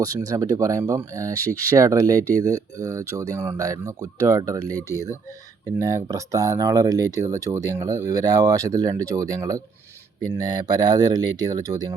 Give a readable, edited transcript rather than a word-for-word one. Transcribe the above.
ക്വസ്റ്റ്യൻസിനെ പറ്റി പറയുമ്പം ശിക്ഷയായിട്ട് റിലേറ്റ് ചെയ്ത് ചോദ്യങ്ങളുണ്ടായിരുന്നു, കുറ്റമായിട്ട് റിലേറ്റ് ചെയ്ത്, പിന്നെ പ്രസ്താവനകളെ റിലേറ്റ് ചെയ്തുള്ള ചോദ്യങ്ങൾ, വിവരാവകാശത്തിൽ രണ്ട് ചോദ്യങ്ങൾ, പിന്നെ പരാതി റിലേറ്റ് ചെയ്തുള്ള ചോദ്യങ്ങൾ.